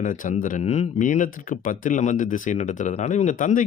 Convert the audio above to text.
சந்திரன் மீனத்திற்கு 10இல் அமர்ந்து திசை நடத்துறதுனால இவங்க தந்தை.